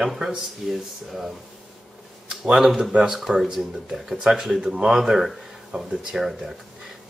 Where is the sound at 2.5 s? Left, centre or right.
Centre.